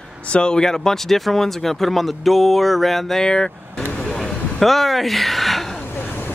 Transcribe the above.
So we got a bunch of different ones. We're gonna put them on the door around there. All right.